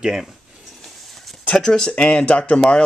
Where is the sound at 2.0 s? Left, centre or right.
Left.